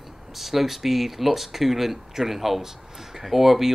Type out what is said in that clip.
Slow speed, lots of coolant, drilling holes. Okay. Or we